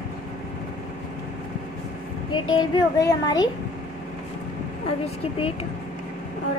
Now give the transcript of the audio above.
ये टेल भी हो गई हमारी। अब इसकी पीठ और।